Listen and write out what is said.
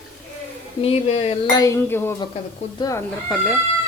ನೀರು ಎಲ್ಲ ಹಿಂಗೆ ಹೋಗ್ಬೇಕು ಅದು ಕುದ್ದು ಅಂದ್ರೆ ಪಲ್ಯ.